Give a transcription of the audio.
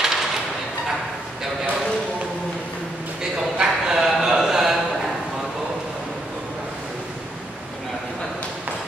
Tắt theo cái công tắc ở.